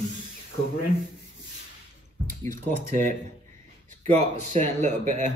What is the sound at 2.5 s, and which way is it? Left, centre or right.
Speech, right.